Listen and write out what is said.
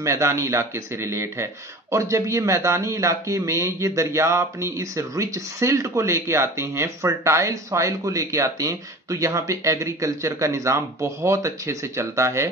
मैदानी इलाके से रिलेट है। और जब ये मैदानी इलाके में ये दरिया अपनी इस रिच सिल्ट को लेके आते हैं, फर्टाइल सॉइल को लेके आते हैं, तो यहाँ पे एग्रीकल्चर का निज़ाम बहुत अच्छे से चलता है।